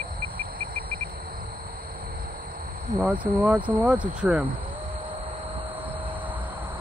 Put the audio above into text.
Lots and lots and lots of trim.